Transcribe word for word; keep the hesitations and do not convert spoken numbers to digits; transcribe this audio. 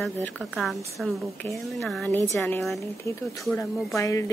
घर का काम सब हो गया, मैं नहाने जाने वाली थी तो थोड़ा मोबाइल।